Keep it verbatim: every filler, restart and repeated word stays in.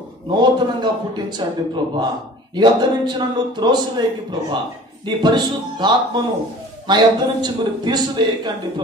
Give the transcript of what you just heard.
నూతనంగా పుట్టించండి ప్రభా. నీ యొద్ద నుంచి నన్ను త్రోసివేయకు ప్రభా. నీ పరిశుద్ధాత్మను నా యొద్ద నుంచి మీరు తీసివేయకండి.